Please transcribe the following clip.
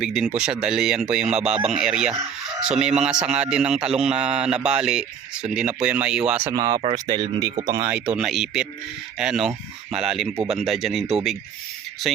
Din po siya dahil yan po yung mababang area. So may mga sanga din ng talong na nabali. So hindi na po yan maiiwasan, mga ka-farmers, dahil hindi ko pa nga ito naipit. Ayan no, malalim po banda dyan yung tubig. So